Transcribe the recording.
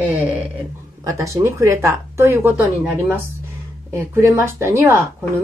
私にくれたということになります。くれましたにはこの